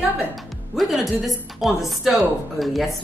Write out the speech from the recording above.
Oven. We're gonna do this on the stove. Oh yes,